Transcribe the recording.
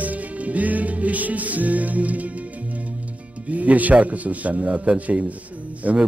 Bir eşisin. Bir şarkısın sen zaten şeyimiz. Ömür.